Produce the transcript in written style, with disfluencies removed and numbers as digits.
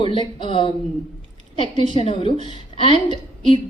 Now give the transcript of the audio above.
ಒಳ್ಳೆ ಟೆಕ್ನಿಷಿಯನ್ ಅವರು. ಆ್ಯಂಡ್ ಈ.